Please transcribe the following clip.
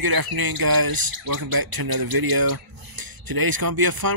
Good afternoon, guys. Welcome back to another video. Today's going to be a fun